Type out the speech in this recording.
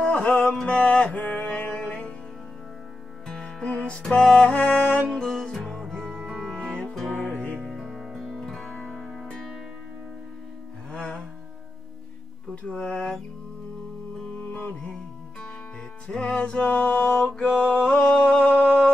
Merrily and spend his money free. Ah, but when the money it is all gone.